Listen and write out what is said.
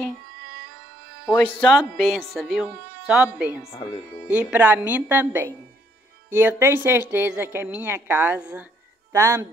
Foi só benção, viu? Só benção. Aleluia. E para mim também. E eu tenho certeza que a minha casa também.